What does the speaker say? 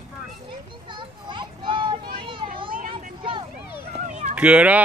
Good.